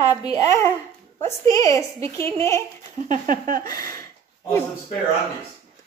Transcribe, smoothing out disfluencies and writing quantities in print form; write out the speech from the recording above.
Habi. Ah, what's this? Bikini? Oh, some spare undies.